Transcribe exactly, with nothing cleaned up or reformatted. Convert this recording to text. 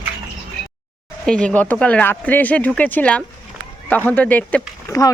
এই যে গতকাল রাত্রে এসে ঢুকেছিলাম, তখন তো দেখতে পাও।